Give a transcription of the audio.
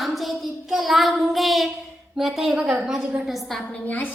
आमच्या इथे इतक्या लाल मुंग्या आहे. मी आता हे बघा, माझी घटस्थापना मी अशी.